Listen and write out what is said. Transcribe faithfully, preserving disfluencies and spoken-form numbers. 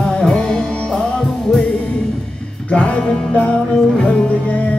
Home far away, driving down the road again.